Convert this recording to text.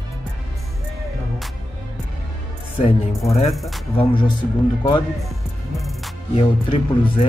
Senha incorreta. Vamos ao segundo código, e é o 000.